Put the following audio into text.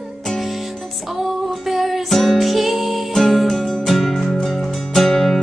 Let's all bears repeating.